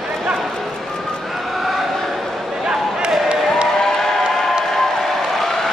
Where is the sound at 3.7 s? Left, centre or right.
Centre.